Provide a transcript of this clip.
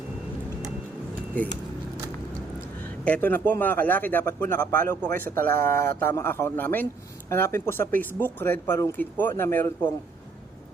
Okay. Eto na po mga kalaki, dapat po nakapollow po kayo sa tamang account namin. Hanapin po sa Facebook, Red Parunquin po, na meron pong